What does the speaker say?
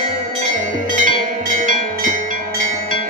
(no speech)